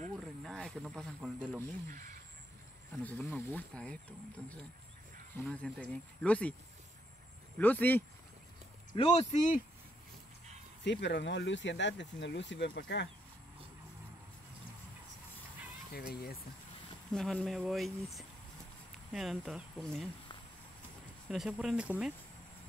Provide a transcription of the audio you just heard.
Aburren nada, que no pasan de lo mismo. A nosotros nos gusta esto, entonces uno se siente bien. ¡Lucy! ¡Lucy! ¡Lucy! Sí, pero no Lucy andate, sino Lucy ven para acá. Qué belleza. Mejor me voy, dice. Ya están todas comiendo. ¿No se aburren de comer?